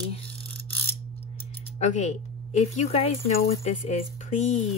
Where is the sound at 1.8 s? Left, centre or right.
Left.